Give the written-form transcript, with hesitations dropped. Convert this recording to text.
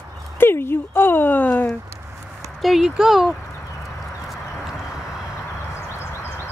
There you are. There you go.